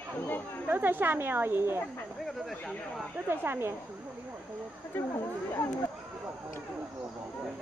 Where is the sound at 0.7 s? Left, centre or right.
Right.